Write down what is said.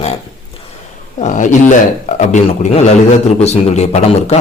இல்லை அப்படின்னு கூடிய லலிதா திரிபுர சுந்தரியுடைய படம் இருக்கா?